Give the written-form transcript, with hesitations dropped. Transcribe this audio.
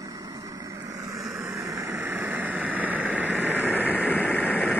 (no speech)